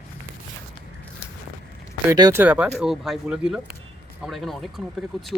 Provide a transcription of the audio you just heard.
তো এটাই হচ্ছে ব্যাপার। ও ভাই বলে দিল, আমরা এখানে অনেকক্ষণ অপেক্ষা করছি।